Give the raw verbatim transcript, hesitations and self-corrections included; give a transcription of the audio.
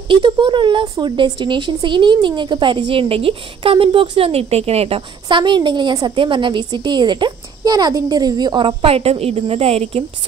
ഇതുപോലുള്ള food destinations ഇനിയും നിങ്ങൾക്ക് പരിചയമുണ്ടെങ്കിൽ കമൻറ്റ് ബോക്സിലൊന്ന് ഇട്ടേക്കണേ കേട്ടോ. സമയമുണ്ടെങ്കിൽ ഞാൻ സത്യം പറഞ്ഞാൽ വിസിറ്റ് ചെയ്തിട്ട് ഞാൻ അതിന്റെ റിവ്യൂ ഉറപ്പായിട്ടും ഇടുന്നതായിരിക്കും.